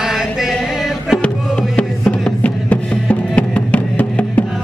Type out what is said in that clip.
प्रभु यीशु।